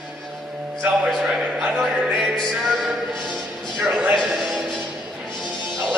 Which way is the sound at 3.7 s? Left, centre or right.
Centre.